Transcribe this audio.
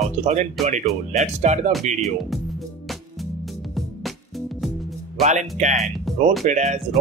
2022. Let's start the video. Valene Kane, role played as.